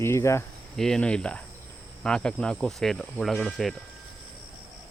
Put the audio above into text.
ಈಗ ಏನೂ ಇಲ್ಲ, 4ಕ್ಕೆ 4 ಫೇಲು, ಹುಳಗಳು ಫೇಲು.